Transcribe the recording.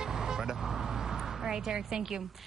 Brenda? All right, Derek, thank you.